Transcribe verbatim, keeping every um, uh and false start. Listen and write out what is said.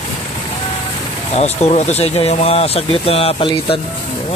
Tapos turo ito sa inyo yung mga saglit lang na palitan.